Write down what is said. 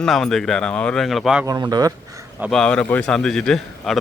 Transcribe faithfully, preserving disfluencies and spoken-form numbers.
அண்ணா வந்திருக்கிறாராம். அவர் எங்களை பார்க்கணுன்றவர். அப்போ அவரை போய் சந்திச்சுட்டு அடுத்த.